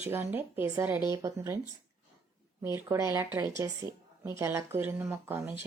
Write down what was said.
ఇదిగోండి, pizza ready అయిపోతుంది friends. మీరు కూడా ఎలా ట్రై చేసి మీకు ఎలా కుదిరిందో మాకు కామెంట్.